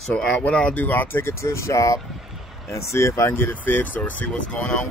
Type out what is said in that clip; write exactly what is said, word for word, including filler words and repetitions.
So I, what I'll do, I'll take it to the shop and see if I can get it fixed or see what's going on.